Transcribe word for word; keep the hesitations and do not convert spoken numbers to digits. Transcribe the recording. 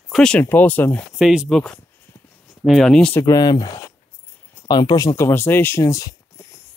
Christian posts on Facebook, maybe on Instagram, on personal conversations.